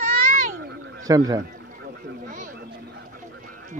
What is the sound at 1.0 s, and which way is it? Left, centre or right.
Speech, centre.